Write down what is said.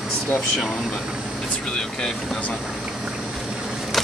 Stuff showing, but it's really okay if it doesn't.